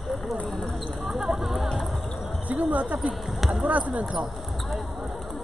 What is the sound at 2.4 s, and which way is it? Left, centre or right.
Speech, right.